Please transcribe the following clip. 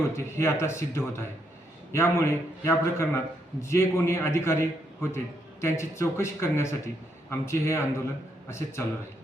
होते हे आता सिद्ध होत आहे. यामुळे या प्रकरणात जे कोणी अधिकारी होते त्यांची चौकशी करण्यासाठी आमचे हे आंदोलन असेच चालू राहील.